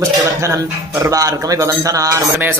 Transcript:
पुष्टिवर्धनम् उर्वारुकमिव बन्धनान्।